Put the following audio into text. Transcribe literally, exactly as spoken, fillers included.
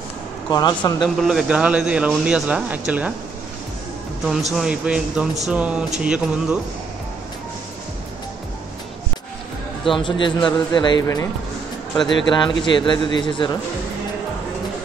Konark sun టెంపుల్లో విగ్రహాలు అయితే ఇలా ఉండి అసలు యాక్చువల్గా ధ్వంసం అయిపోయి, ధ్వంసం చెయ్యకముందు, ధ్వంసం చేసిన తర్వాత ఇలా అయిపోయినాయి. ప్రతి విగ్రహానికి చేతులు అయితే తీసేశారు.